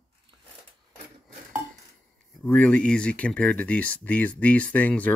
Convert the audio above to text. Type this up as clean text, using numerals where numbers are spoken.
Really easy compared to these things are